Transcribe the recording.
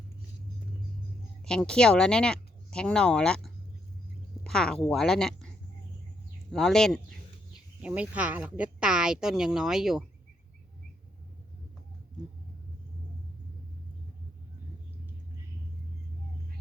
แทงเขี้ยวแล้วเนี่ย แทงหน่อแล้ว ผ่าหัวแล้วเนี่ย ล้อเล่น ยังไม่ผ่าหรอกเดี๋ยวตายต้นยังน้อยอยู่